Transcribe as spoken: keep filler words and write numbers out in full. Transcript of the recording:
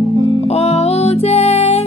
All day.